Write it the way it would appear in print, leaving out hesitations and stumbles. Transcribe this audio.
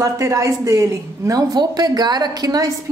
Laterais dele. Não vou pegar aqui na espinha.